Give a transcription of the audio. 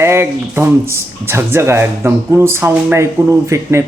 একদম ঝকঝকা, একদম কোনো সাউন্ড নাই, কোনো ইফেক্ট নেই।